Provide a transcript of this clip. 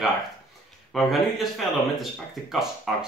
Maar we gaan nu eerst verder met de Spekte Kas.